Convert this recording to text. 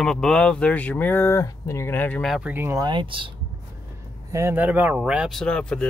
Come up above, there's your mirror. Then you're gonna have your map reading lights. And that about wraps it up for this.